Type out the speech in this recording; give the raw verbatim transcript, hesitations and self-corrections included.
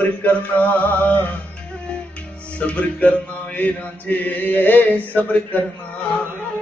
करना, सब्र करना ए रांझे सब्र करना।